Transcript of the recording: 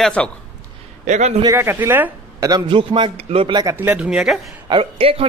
এয়া চাওক, এইখন ধুনীয়াকৈ কাটিলে, একদম জোখ মাখ লৈ পেলাই কাটিলে ধুনীয়াকৈ। আৰু এইখন।